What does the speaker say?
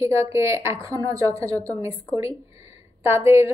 শিক্ষিকাকে এখনও যথাযথ মিস করি। তাদের।